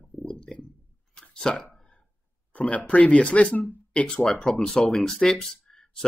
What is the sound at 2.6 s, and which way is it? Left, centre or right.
Speech, left.